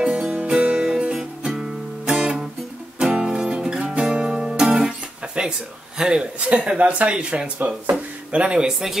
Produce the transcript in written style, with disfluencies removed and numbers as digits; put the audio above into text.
I think so. Anyways, that's how you transpose. But anyways, thank you.